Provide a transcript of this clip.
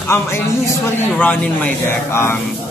I usually run in my deck.